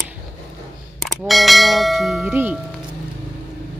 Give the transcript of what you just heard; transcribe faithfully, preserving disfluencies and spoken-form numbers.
Wonogiri.